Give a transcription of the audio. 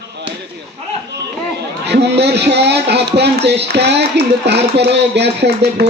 সুন্দর শট, আপ্রাণ চেষ্টা, কিন্তু তারপরেও গ্যাপ শট দিয়ে।